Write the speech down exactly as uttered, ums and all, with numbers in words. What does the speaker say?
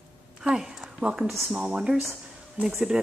Hi, welcome to Small Wonders, an exhibit.